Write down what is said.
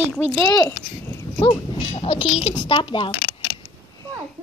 We did it. Woo. Okay, you can stop now. What?